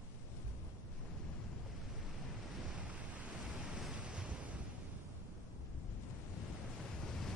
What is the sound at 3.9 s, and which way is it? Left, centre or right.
Waves, centre.